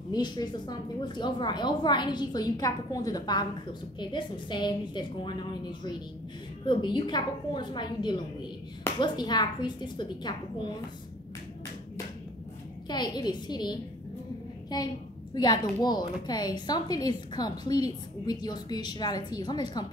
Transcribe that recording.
Mistress or something. What's the overall energy for you Capricorns is the Five of Cups, okay? There's some sadness that's going on in this reading. Could be you Capricorns, somebody you dealing with. What's the High Priestess for the Capricorns? Okay, it is hitting. Okay, we got the World, okay? Something is completed with your spirituality. Something is